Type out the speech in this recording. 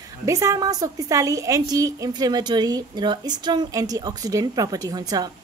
बेसारमा शक्तिशाली anti inflammatory र strong antioxidant property हुन्छ।